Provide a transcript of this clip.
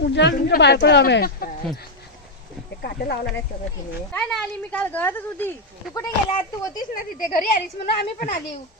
तुमच्या बायकोला हवे. ते काटे लावला नाही सगळं तिने. काय नाही आली मी, काल घरातच होती. तू कुठे गेला? तू होतीस ना तिथे, घरी आलीस म्हणून आम्ही पण आली.